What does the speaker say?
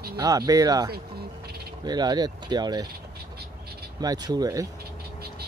啊，袂啦，袂啦，你掉咧，莫出咧，欸。